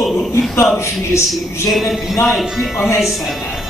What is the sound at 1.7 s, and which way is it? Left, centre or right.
A man's voice, centre.